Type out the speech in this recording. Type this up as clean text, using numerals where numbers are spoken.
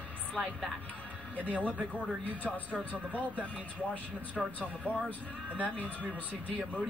Slide back. In the Olympic order, Utah starts on the vault. That means Washington starts on the bars, and that means we will see Dia Moody.